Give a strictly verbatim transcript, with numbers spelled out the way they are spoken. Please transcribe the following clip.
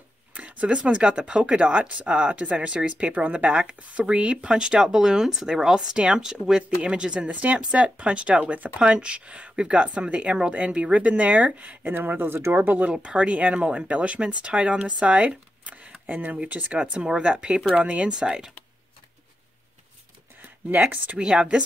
So this one's got the polka dot uh, designer series paper on the back, three punched out balloons. So they were all stamped with the images in the stamp set, punched out with the punch. We've got some of the Emerald Envy ribbon there, and then one of those adorable little party animal embellishments tied on the side. And then we've just got some more of that paper on the inside. Next, we have this